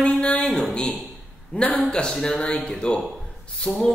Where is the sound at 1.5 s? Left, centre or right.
Left.